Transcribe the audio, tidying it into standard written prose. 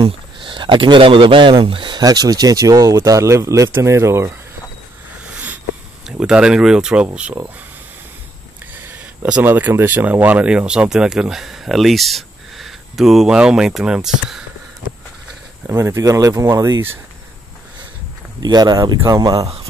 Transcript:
I can get under the van and actually change the oil without lifting it or without any real trouble. So that's another condition I wanted, something I can at least do my own maintenance. I mean, if you're gonna live in one of these, you gotta become a